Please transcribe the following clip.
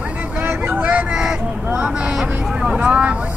Win it, baby, win it! Come on, baby. 309.